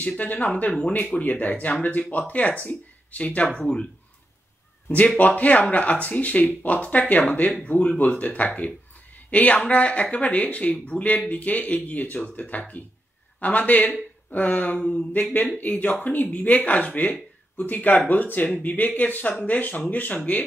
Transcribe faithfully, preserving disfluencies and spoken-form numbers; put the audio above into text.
সেটা যেন আমাদের মনে করিয়ে দেয় যে আমরা যে পথে আছি সেইটা ভুল, যে পথে আমরা আছি সেই পথটাকে আমাদের ভুল বলতে থাকে। এই আমরা একেবারে সেই ভুলের দিকে এগিয়ে চলতে থাকি। আমাদের দেখবেন এই যখনই বিবেক আসবে, পুথিকার বলছেন বিবেকের সঙ্গে সঙ্গে সঙ্গে।